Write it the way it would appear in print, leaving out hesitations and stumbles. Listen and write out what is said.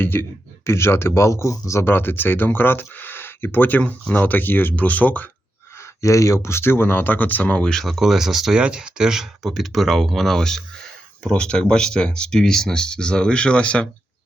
Піджати балку, забрати цей домкрат, і потім на отакий ось брусок я її опустив, вона отак от сама вийшла. Колеса стоять, теж попідпирав. Вона ось просто, як бачите, співвісність залишилася.